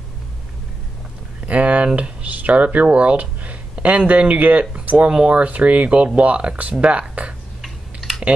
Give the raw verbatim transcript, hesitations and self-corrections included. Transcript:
And start up your world, and then you get four more three gold blocks back.